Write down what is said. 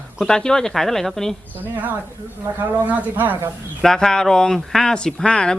คุณตาคิดว่าจะขายเท่าไหร่ครับตัวนี้ ตัวนี้ราคารอง55ครับ ราคารอง55นะ